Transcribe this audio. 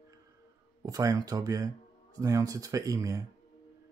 Ufają Tobie, znający Twe imię.